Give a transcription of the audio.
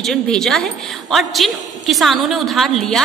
Agent भेजा है और जिन किसानों ने उधार लिया।